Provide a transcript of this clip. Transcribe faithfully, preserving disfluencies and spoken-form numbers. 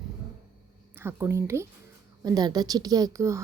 ಹಾಕ್ಕೊಂಡೀನಿ ರೀ. ಒಂದು ಅರ್ಧ ಚಿಟಿಕೆ ಹಾಕಿ.